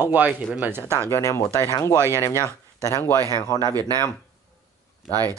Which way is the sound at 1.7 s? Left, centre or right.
Left.